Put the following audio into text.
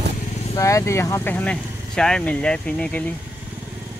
शायद यहाँ पे हमें चाय मिल जाए पीने के लिए।